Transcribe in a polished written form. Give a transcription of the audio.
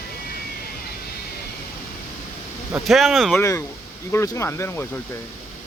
태양은 원래 이걸로 찍으면 안 되는 거예요, 절대.